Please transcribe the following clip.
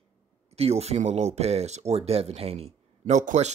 Teofimo Lopez or Devin Haney. No question.